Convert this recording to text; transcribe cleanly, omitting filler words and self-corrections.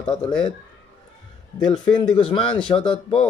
Shoutout ulit. Delphine de Guzman, shoutout po.